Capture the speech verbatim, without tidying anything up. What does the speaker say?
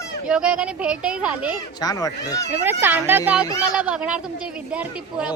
योगायोगाने भेटही झाली. छान वाटलं. आणि पुढे चांदक गाव तुम्हाला बघणार तुमचे विद्यार्थी.